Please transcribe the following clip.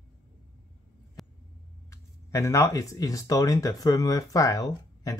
And now it's installing the firmware file and